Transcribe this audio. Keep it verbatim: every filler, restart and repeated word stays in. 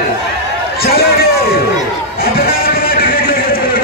चलेंगे, अपना अपना टिकट लेके चलेंगे।